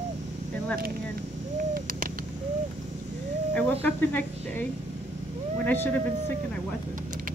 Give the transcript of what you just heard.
and let me in. I woke up the next day when I should have been sick and I wasn't.